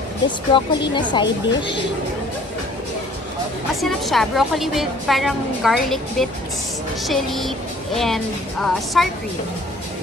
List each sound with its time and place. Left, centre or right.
0.5 s a woman's voice: centre
3.8 s a woman's voice: centre